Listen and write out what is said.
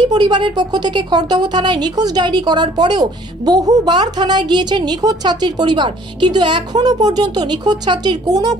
পরিবারের পক্ষ থেকে খড়দহ থানায় নিখোঁজ ডায়েরি করার পরেও বহুবার থানায় গিয়েছে নিখোঁজ ছাত্রীর পরিবার, কিন্তু এখনো পর্যন্ত নিখোঁজ ছাত্রীর কোনো